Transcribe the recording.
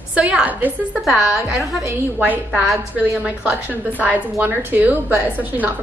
So yeah, this is the bag. I don't have any white bags really in my collection besides one or two, but especially not from